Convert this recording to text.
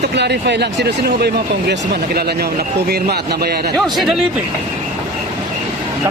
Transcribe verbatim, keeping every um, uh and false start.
To clarify lang, sino-sino ba yung mga congressman na kilala nyo na pumirma at nabayaran? Yung si Dalipe.